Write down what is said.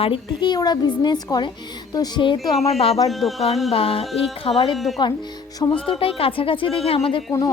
বাড়ির থেকেই ওরা বিজনেস করে। তো সেহেতু আমার বাবার দোকান বা এই খাবারের দোকান সমস্তটাই কাছাকাছি দেখে আমাদের কোনো।